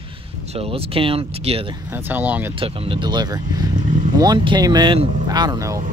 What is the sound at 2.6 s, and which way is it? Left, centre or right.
Speech, centre.